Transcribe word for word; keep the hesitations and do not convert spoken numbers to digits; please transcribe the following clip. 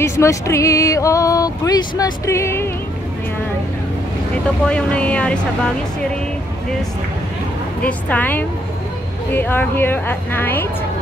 Christmas tree, oh Christmas tree. Ayan. Ito po yung nangyayari sa Baguio City this this time. We are here at night.